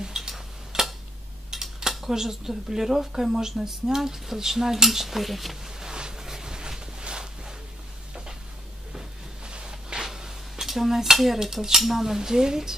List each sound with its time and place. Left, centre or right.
0.0 s tick-tock: centre
0.3 s tick-tock: centre
1.5 s cutlery: centre
9.4 s cutlery: right; by 11.3 s centre
11.4 s speech: centre